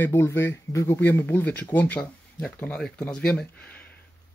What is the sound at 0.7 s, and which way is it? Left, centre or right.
Speech, left.